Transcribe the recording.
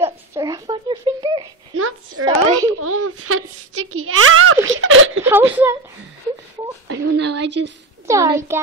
Got syrup on your finger? Not syrup. Sorry. Oh, that's sticky. Ow! How is that hurtful? I don't know. I just. Sorry, guys.